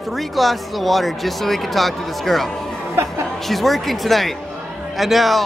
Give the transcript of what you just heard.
3 glasses of water just so we could talk to this girl. She's working tonight. And now